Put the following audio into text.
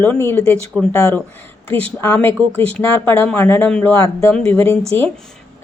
నీళ్లు తెచ్చుకుంటారు. ఆమెకు కృష్ణార్పణం అనడంలో అర్థం వివరించి.